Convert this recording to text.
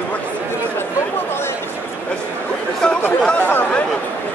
Putain, c'est un vrai.